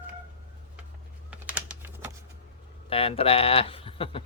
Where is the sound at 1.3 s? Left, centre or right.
Centre.